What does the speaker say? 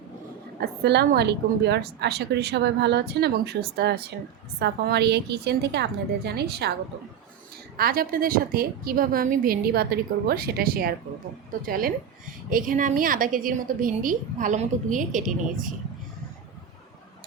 আসসালামু আলাইকুম ভিউয়ার্স, আশা করি সবাই ভালো আছেন এবং সুস্থ আছেন। সাফা মারিয়া কিচেন থেকে আপনাদের জানাই স্বাগত। আজ আপনাদের সাথে কিভাবে আমি ভেন্ডি পাতুরি করব সেটা শেয়ার করব। তো চলেন, এখানে আমি আধা কেজির মতো ভেন্ডি ভালো মতো ধুয়ে কেটে নিয়েছি।